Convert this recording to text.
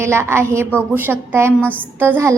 आहे. बघू शकताय, मस्त झाला.